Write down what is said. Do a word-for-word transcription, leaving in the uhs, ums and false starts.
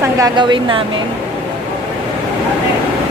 Ang gagawin namin.